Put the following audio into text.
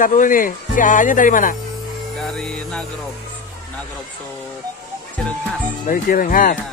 Satu ini, si A-nya dari mana? Dari Nagrog, Nagrog so Cirenghas. Dari Cirenghas. Ya.